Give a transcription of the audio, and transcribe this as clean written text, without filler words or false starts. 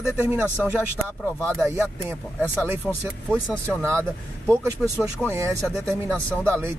A determinação já está aprovada aí há tempo. Essa lei foi sancionada, poucas pessoas conhecem a determinação da lei.